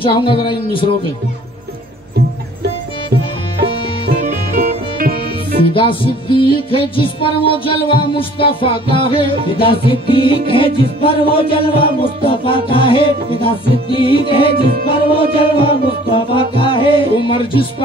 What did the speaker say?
चाहूंगा जरा इन मिसरों पे। फिदा सिद्दीक है जिस पर वो जलवा मुस्तफा का है। फिदा सिद्दीक है जिस पर वो जलवा मुस्तफा का है। फिदा सिद्दीक है जिस पर वो जलवा मुस्तफा का है। उमर जिस पर।